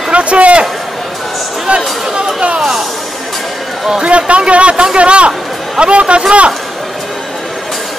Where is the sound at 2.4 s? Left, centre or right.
Right.